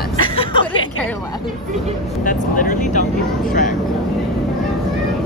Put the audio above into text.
Couldn't care less. That's literally Donkey from Shrek.